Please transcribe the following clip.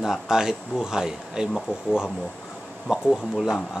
Na kahit buhay ay makukuha mo, makuha mo lang.